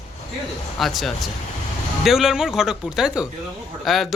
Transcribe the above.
ঠিক আছে। আচ্ছা আচ্ছা, দেউলার মোড় ঘটকপুর, তাই তো? দেউলার মোড় ঘটকপুর।